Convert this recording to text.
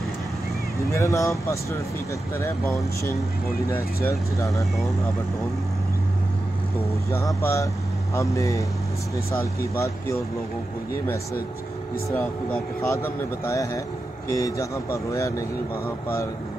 जी, मेरा नाम पास्टर रफ़ीक अख्तर है, बॉनशिन holiness church, Rana town, आबर town. तो यहाँ पर हमने इस साल की बात की और लोगों को ये मैसेज, जिस तरह खुदा के ख़ादम ने बताया है कि जहाँ पर रोया नहीं वहाँ पर।